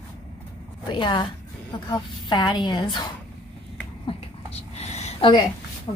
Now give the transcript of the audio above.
But yeah, look how fat he is. Oh my gosh. Okay.